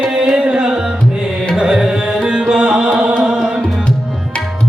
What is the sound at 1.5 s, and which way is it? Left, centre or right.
Carnatic music, centre.